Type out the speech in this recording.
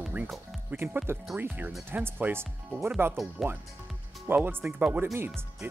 Wrinkle. We can put the 3 here in the tens place, but what about the 1? Well, let's think about what it means. It